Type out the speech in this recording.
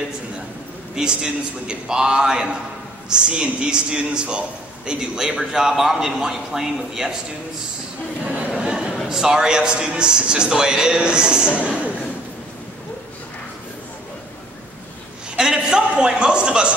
And the B students would get by, and the C and D students, well, they do labor job. Mom didn't want you playing with the F students. Sorry, F students, it's just the way it is. And then at some point, most of us